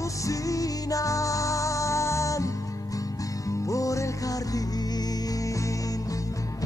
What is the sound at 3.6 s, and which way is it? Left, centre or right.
Music, left.